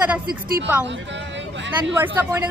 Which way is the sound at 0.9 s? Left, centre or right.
Right.